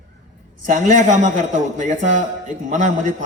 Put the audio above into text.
चांगल्या कामाकरता होत नाही, याचा एक मनामध्ये.